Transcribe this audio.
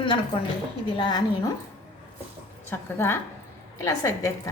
అనుకోండి, ఇది ఇలా నేను చక్కగా ఇలా సర్దేస్తాను.